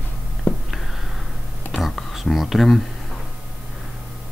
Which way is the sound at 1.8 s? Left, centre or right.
Centre.